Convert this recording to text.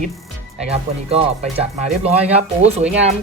นะครับวันนี้ก็ไปจัดมาเรียบร้อยครับโอ้สวยงาม